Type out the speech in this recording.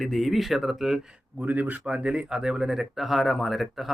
ദേവീ ക്ഷേത്രത്തിൽ ഗുരുതി പുഷ്പാഞ്ജലി, അതേപോലെ തന്നെ രക്തഹാരമാല.